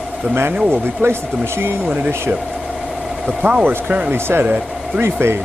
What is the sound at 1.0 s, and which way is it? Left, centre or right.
Speech, right.